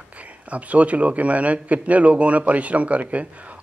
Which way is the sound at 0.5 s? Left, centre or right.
Right.